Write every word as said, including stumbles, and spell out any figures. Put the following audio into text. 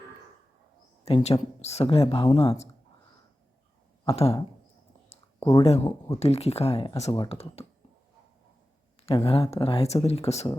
त्यांच्या सगळ्या भावनाच आता कोरड्या हो होतील की काय असं वाटत होतं. या घरात राहायचं तरी कसं?